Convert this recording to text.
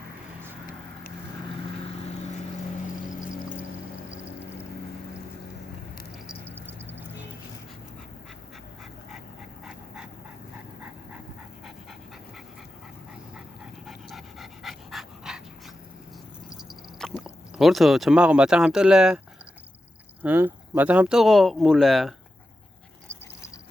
보르트 전마하고 맞짱 한번 뜰래? 응? 맞짱 한번 뜨고 물래?